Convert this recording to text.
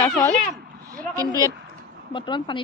Waterfall, কিন্তু ইয়াত বৰ্তমান পানী।